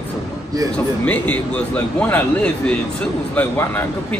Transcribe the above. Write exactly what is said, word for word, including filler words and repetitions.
Yeah, so yeah. For me, it was like, one, I live here, and two, it was like, why not compete?